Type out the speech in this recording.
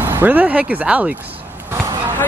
Where the heck is Alex?